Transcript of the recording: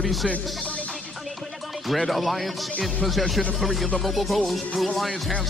36. Red Alliance in possession of 3 of the mobile goals. Blue Alliance has